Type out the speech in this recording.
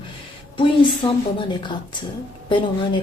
Bu insan bana ne kattı? Ben ona ne